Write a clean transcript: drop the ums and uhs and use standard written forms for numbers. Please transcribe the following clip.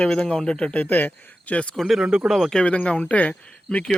విధంగా ఉండేటట్టయితే చేసుకోండి. రెండు కూడా ఒకే విధంగా ఉంటే మీకు.